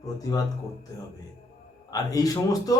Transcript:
প্রতিবাদ করতে হবে। আর এই সমস্ত।